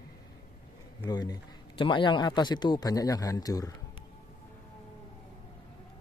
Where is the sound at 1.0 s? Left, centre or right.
Centre.